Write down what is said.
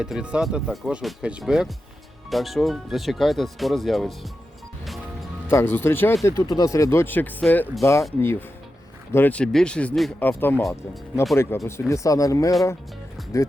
30 також от хетчбек. Так що зачекайте, скоро з'явиться. Так, зустрічайте, тут у нас рядочок седанів. До речі, більшість з них автомати. Наприклад, ось Nissan Almera.